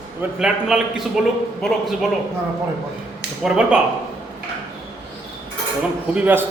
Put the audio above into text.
এবার ফ্ল্যাট মালিক কিছু বলো, বলো কিছু বলো। না না, পরে পরে। পরে বলবা, এখন খুবই ব্যস্ত।